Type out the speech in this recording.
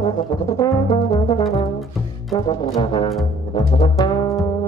(no speech)